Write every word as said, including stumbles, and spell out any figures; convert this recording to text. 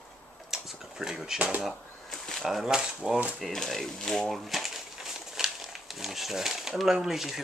Looks like a pretty good shell that. And last one in a one, just a, a lonely Jiffy.